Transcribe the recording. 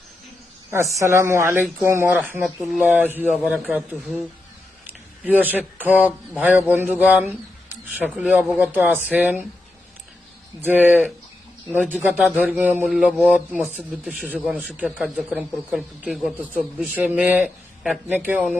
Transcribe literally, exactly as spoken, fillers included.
আসসালামু আলাইকুম রহমতুল্লাহি বারাকাতুহু। প্রিয় শিক্ষক ভাই ও বন্ধুগণ, সকলে অবগত আছেন যে নৈতিকতা, ধর্মীয় মূল্যবোধ মসজিদ ভিত্তিক শিশু গণশিক্ষা কার্যক্রম প্রকল্পটি গত চব্বিশে মে একনেকে অনু।